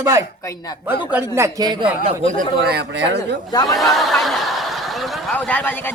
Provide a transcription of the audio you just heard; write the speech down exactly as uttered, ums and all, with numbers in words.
ભાઈ કઈ નાખ. બધું કરી જ નાખીએ કે નફો જતો રહે આપણે. હેડો જો. જા બાજુ. આવો, જાર બાજી.